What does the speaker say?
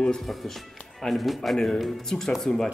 Ist praktisch eine Zugstation weiter.